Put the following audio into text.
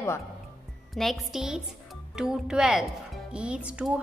Next is 212 is 2.